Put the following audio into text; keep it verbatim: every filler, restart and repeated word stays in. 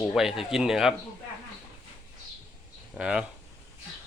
ลูกไว้ให้กินเนี่ยครับ เอา